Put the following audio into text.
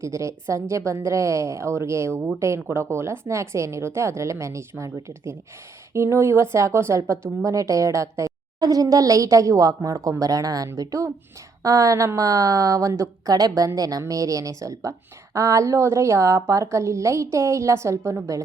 ಸಂಜೆ ಬಂದರೆ ಅವ್ರಿಗೆ ಊಟ ಏನು ಕೊಡೋಕೆ ಹೋಗಲ್ಲ, ಸ್ನ್ಯಾಕ್ಸ್ ಏನಿರುತ್ತೆ ಅದರಲ್ಲೇ ಮ್ಯಾನೇಜ್ ಮಾಡಿಬಿಟ್ಟಿರ್ತೀನಿ. ಇನ್ನು ಇವತ್ತು ಯಾಕೋ ಸ್ವಲ್ಪ ತುಂಬಾ ಟಯರ್ಡ್ ಆಗ್ತಾಯಿದೆ, ಅದರಿಂದ ಲೈಟಾಗಿ ವಾಕ್ ಮಾಡ್ಕೊಂಬರೋಣ ಅಂದ್ಬಿಟ್ಟು ನಮ್ಮ ಒಂದು ಕಡೆ ಬಂದೆ, ನಮ್ಮ ಏರಿಯಾನೇ ಸ್ವಲ್ಪ. ಅಲ್ಲೋದರೆ ಆ ಪಾರ್ಕಲ್ಲಿ ಲೈಟೇ ಇಲ್ಲ, ಸ್ವಲ್ಪನೂ ಬೆಳಕು.